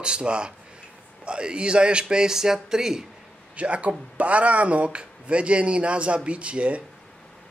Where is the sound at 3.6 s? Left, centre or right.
Right.